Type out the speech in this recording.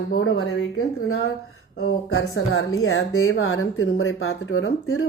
அன்போடு வரவேற்கிறேன். திருநாவுக்கரசர் அருளிய தேவாரம் திருமுறை பார்த்துட்டு வரோம்.